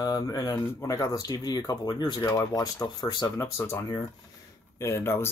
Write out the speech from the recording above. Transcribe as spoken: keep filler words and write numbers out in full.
Um, and then when I got this D V D a couple of years ago, I watched the first seven episodes on here, and I was